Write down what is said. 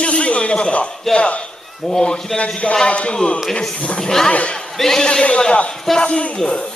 スイングを言いますか。じゃあもういきなり時間が食う演出で練習スイングじゃあ2スイング。